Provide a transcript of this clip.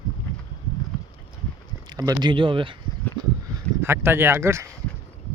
આ બધું જો હવે હાંકતા જાય આગળ.